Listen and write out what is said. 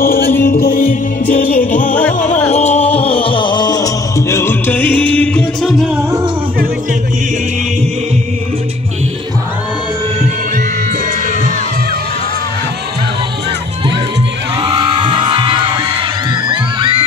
जलधारा। एउटैको चुनाव कति।